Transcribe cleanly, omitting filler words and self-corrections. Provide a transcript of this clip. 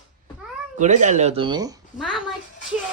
कुठे चालले हो तुम्ही? मामाचे.